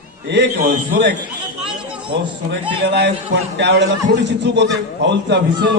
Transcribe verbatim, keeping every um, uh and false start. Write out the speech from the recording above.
एक सुरेख, हो, सुरेख दिलेला आहे, पण त्यावेळेला थोडीशी चूक होते, फाऊलचा व्हिसल.